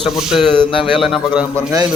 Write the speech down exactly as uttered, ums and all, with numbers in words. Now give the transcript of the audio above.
கஷ்டப்பட்டு தான் வேலை என்ன பார்க்குறாங்க பாருங்க. இது.